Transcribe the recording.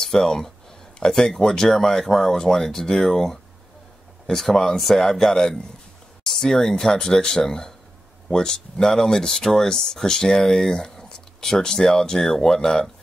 Film. I think what Jeremiah Kamara was wanting to do is come out and say, I've got a searing contradiction, which not only destroys Christianity, church theology, or whatnot,